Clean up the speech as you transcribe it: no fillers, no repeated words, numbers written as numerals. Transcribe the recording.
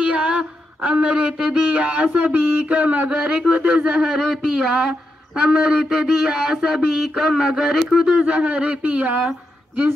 अमृत दिया सभी को मगर खुद जहर पिया, अमृत दिया सभी को मगर खुद जहर पिया। जिस।